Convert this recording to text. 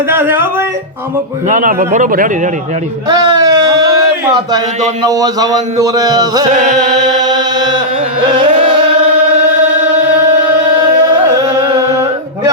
મજા છે હો ભાઈ, આમાં કોઈ ના ના, બરોબર, ready ready ready છે. એ માતા તો નવો સવન દોરે છે.